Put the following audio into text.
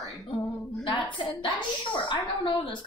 That's short. I don't know this.